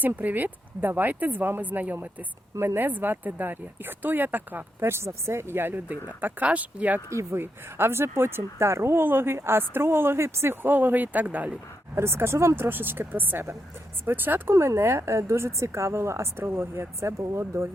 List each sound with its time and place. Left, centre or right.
0.0 s speech: right
7.1 s speech: right; by 11.6 s centre
11.9 s speech: right